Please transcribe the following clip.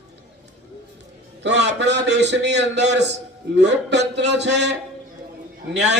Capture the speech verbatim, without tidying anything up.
તો આપણા દેશની અંદર લોકતંત્ર છે, ન્યાય.